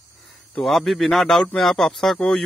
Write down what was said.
तो आप भी बिना डाउट में आप अप्सा को।